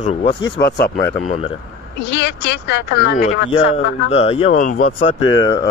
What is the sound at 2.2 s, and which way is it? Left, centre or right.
Speech, left.